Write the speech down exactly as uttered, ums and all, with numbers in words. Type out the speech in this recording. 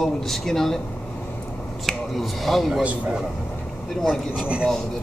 With the skin on it. So it's probably why they do it. They don't wanna get too involved with it.